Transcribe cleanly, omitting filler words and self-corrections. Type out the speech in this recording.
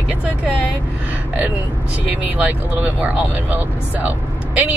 It's okay. And she gave me like a little bit more almond milk. So.